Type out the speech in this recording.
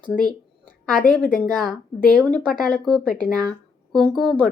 అదేవిధంగా దేవుని పటాలకు పెట్టిన కుంకుమ.